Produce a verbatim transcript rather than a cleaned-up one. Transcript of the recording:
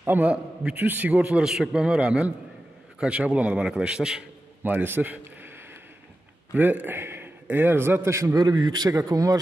Ama bütün sigortaları sökmeme rağmen kaçağı bulamadım arkadaşlar. Maalesef. Ve eğer zaten şimdi böyle bir yüksek akım var.